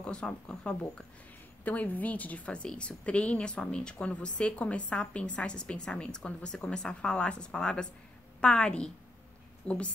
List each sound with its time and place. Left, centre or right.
0.0 s a woman's voice: left
1.6 s a woman's voice: left